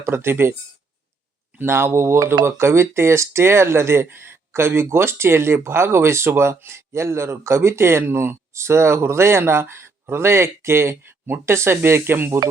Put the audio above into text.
ಪ್ರತಿಭೆ. ನಾವು ಓದುವ ಕವಿತೆಯಷ್ಟೇ ಅಲ್ಲದೆ ಕವಿಗೋಷ್ಠಿಯಲ್ಲಿ ಭಾಗವಹಿಸುವ ಎಲ್ಲರೂ ಕವಿತೆಯನ್ನು ಸಹೃದಯನ ಹೃದಯಕ್ಕೆ ಮುಟ್ಟಿಸಬೇಕೆಂಬುದು.